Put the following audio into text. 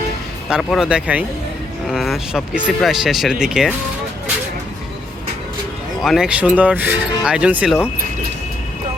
তারপরও দেখাই, সব কিছু প্রায় শেষের দিকে। অনেক সুন্দর আয়োজন ছিল।